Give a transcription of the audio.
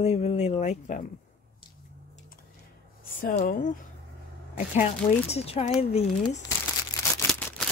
Really, really like them. So I can't wait to try these.